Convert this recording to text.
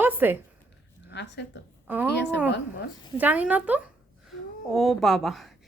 আছে? আছে তো। ও। কি আছে বল বল। জানি না তো। ও বাবা।